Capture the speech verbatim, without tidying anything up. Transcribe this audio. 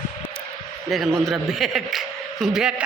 দেখেন বন্ধুরা, bag bag.